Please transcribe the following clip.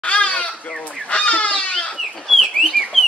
We have to go.